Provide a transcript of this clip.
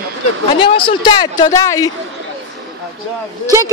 Andiamo sul tetto, dai! Chi è che